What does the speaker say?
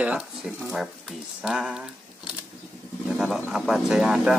Ya. Sip web bisa. Ya kalau apa aja yang ada.